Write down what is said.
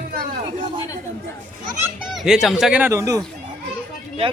हे चमचा घे ना धोंडू.